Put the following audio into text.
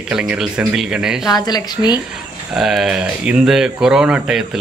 கலைஞர்கள் செந்தில் கணேஷ், ராஜலக்ஷ்மி. இந்த கொரோனா டயத்தில்.